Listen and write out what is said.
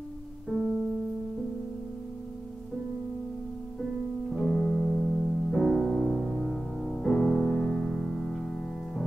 (no speech)